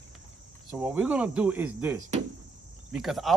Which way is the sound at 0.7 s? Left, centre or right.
Centre.